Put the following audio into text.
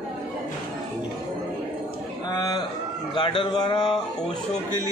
गाडरवारा ओशो के लिए।